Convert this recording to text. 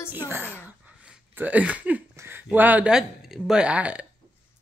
Snowman. Wow, that. But I.